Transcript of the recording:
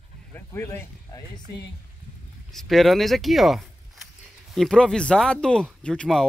Tranquilo, hein? Aí sim. Esperando esse aqui, ó. Improvisado de última